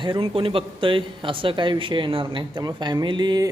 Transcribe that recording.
बाहेरून कोणी बघतंय असं काही विषय येणार नाही, त्यामुळे फॅमिली.